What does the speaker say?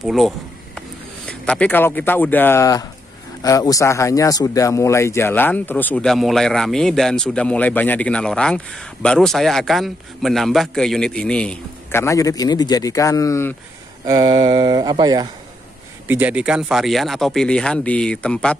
Tapi kalau kita udah usahanya sudah mulai jalan, terus sudah mulai rame dan sudah mulai banyak dikenal orang, baru saya akan menambah ke unit ini. Karena unit ini dijadikan dijadikan varian atau pilihan di tempat.